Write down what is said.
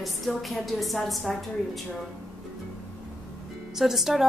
I still can't do a satisfactory intro. So to start